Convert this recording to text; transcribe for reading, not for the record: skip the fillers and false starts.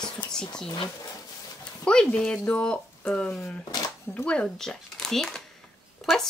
Stuzzichini. Poi vedo due oggetti. Questo.